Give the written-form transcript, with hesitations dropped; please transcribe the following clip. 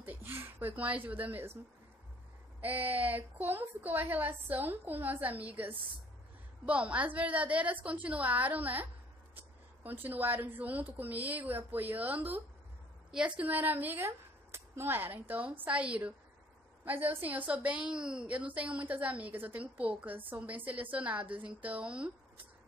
Foi com ajuda mesmo. Como ficou a relação com as amigas? Bom, as verdadeiras continuaram, né? Continuaram junto comigo e apoiando. E as que não eram amiga, não era. Então, saíram. Mas eu, assim, eu sou bem... Eu não tenho muitas amigas, eu tenho poucas. São bem selecionadas. Então,